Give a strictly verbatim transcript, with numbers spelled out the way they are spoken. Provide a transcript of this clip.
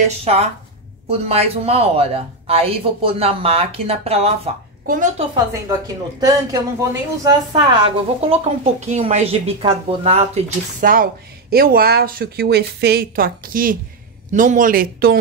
Deixar por mais uma hora. Aí vou pôr na máquina pra lavar. Como eu tô fazendo aqui no tanque, eu não vou nem usar essa água. Eu vou colocar um pouquinho mais de bicarbonato e de sal. Eu acho que o efeito aqui no moletom